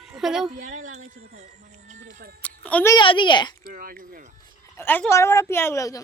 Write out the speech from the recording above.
Hello, ওদিকে ওদিকে এত বড় বড় পেয়ারাগুলো একদম।